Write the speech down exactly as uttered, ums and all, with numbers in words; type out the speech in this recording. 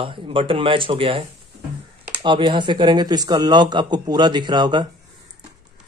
Button match हो गया है। अब यहाँ से करेंगे तो इसका लॉक आपको पूरा दिख रहा होगा।